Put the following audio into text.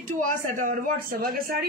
To us at our WhatsApp. अगर साड़ी।